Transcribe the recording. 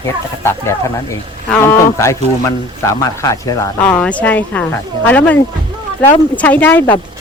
เช็ดแล้วก็ตากแดดเท่านั้นเอง อ๋อ น้ำส้มสายชูมันสามารถฆ่าเชื้อราได้ อ๋อใช่ค่ะ ฆ่าเชื้อรา อ๋อแล้วมันแล้วใช้ได้แบบ